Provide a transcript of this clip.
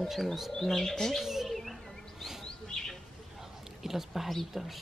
Mucho las plantas y los pajaritos.